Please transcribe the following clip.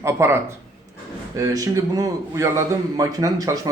Aparat. Şimdi bunu uyarladım, makinenin çalışması.